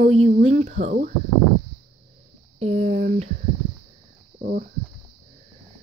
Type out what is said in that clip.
You Lingpo, and well,